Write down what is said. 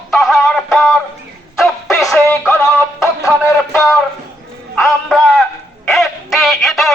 হওয়ার পর 24শে গণ অভ্যুত্থানের পর আমরা একটি ঈদ।